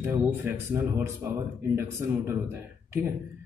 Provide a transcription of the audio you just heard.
है वो fractional horse power induction motor होता है, ठीक है।